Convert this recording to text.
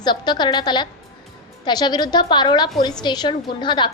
जप्त करण्यात आल्यात. त्याच्याविरुद्ध पारोळा पोलीस स्टेशन गुन्हा दाखल.